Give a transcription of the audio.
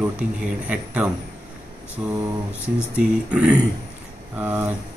Floating head at term. So since the